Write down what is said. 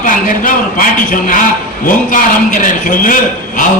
அங்க இருந்த ஒரு பாட்டி சொன்னா, ஓங்காரம்ங்கிற சொல்லு.